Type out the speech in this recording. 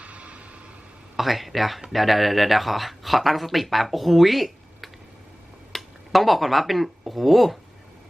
โอเค เดี๋ยวเดี๋ยวเดี๋ยวเดี๋ยวเดี๋ยวขอตั้งสติแป๊บ โอ้โหย ต้องบอกก่อนว่าเป็น โอ้โห